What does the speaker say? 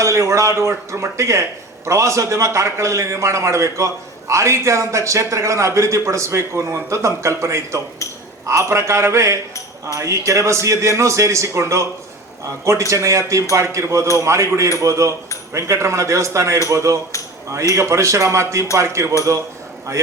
ಓಡಾಡುವಷ್ಟರ ಮಟ್ಟಿಗೆ ಪ್ರವಾಸೋದ್ಯಮ ಕಾರ್ಕಳದಲ್ಲಿ ನಿರ್ಮಾಣ ಮಾಡಬೇಕು. ಆ ರೀತಿಯಾದಂಥ ಕ್ಷೇತ್ರಗಳನ್ನು ಅಭಿವೃದ್ಧಿಪಡಿಸಬೇಕು ಅನ್ನುವಂಥದ್ದು ನಮ್ಮ ಕಲ್ಪನೆ ಇತ್ತು. ಆ ಪ್ರಕಾರವೇ ಈ ಕೆರೆ ಬಸದಿಯನ್ನು ಸೇರಿಸಿಕೊಂಡು ಕೋಟಿ ಚೆನ್ನಯ್ಯ ಥೀಮ್ ಪಾರ್ಕ್ ಇರ್ಬೋದು, ಮಾರಿಗುಡಿ ಇರ್ಬೋದು, ವೆಂಕಟರಮಣ ದೇವಸ್ಥಾನ ಇರ್ಬೋದು, ಈಗ ಪರಶುರಾಮ ಥೀಮ್ ಪಾರ್ಕ್ ಇರ್ಬೋದು.